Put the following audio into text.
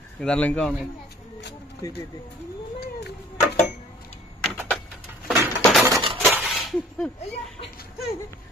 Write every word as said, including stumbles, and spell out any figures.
దాంట్లో ఇంకా ఉన్నాయి.